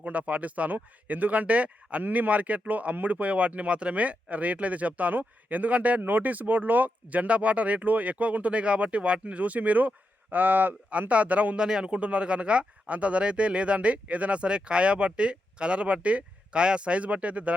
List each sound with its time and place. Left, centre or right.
0.0 s speech: right
11.1 s speech: right
11.6 s speech: centre